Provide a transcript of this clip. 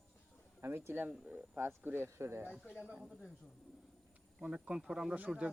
আমি ছিলাম 5 করে 100 টাকা। অনেকক্ষণ পর আমরা সূর্যের।